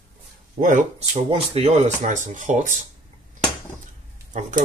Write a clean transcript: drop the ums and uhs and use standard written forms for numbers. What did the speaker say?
Well, so once the oil is nice and hot, I'm going